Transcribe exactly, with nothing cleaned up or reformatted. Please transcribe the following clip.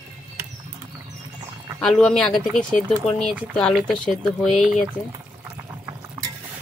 আলু আমি আগে থেকে সেদ্ধ করে নিয়েছি, তো আলু তো সেদ্ধ হয়েই গেছে।